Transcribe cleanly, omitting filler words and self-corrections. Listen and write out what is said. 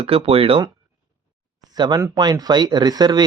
போயிடும். 7.5 ரிசர்வேஷன்.